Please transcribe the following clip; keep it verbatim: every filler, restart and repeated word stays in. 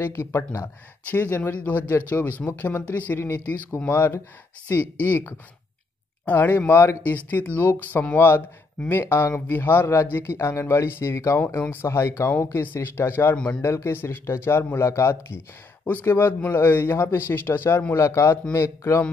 कि पटना छह जनवरी दो हज़ार चौबीस मुख्यमंत्री श्री नीतीश कुमार से एक आड़े मार्ग स्थित लोक संवाद में आंग बिहार राज्य की आंगनबाड़ी सेविकाओं एवं सहायिकाओं के शिष्टाचार मंडल के शिष्टाचार मुलाकात की। उसके बाद यहाँ पे शिष्टाचार मुलाकात में क्रम।